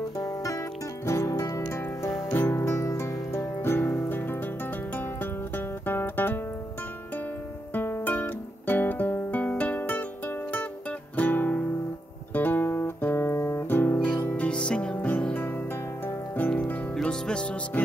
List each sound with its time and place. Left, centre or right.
0.2 s music: left
7.7 s music: left
12.4 s guitar: left
14.3 s music: centre
15.0 s music: left
16.9 s music: centre